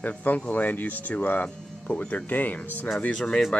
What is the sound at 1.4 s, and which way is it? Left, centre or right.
Speech, left.